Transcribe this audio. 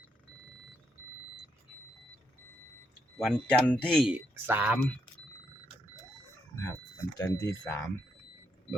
วันจันทร์ที่ 3นะครับวันจันทร์ที่ 3